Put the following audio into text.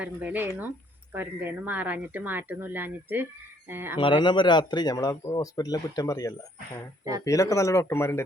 കൊരമ്പയിലായിരുന്നു. കൊരമ്പേന്ന് മാറാഞ്ഞിട്ട് മാറ്റൊന്നുമില്ലാഞ്ഞിട്ട്. മരണ രാത്രി നമ്മളാ ഹോസ്പിറ്റലിലെ കുറ്റം പറയല്ല, OPയിലൊക്കെ നല്ല ഡോക്ടർമാരുണ്ട്.